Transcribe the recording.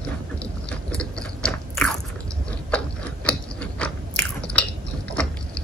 (no speech)